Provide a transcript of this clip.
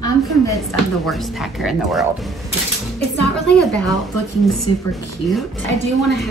I'm convinced I'm the worst packer in the world. It's not really about looking super cute. I do want to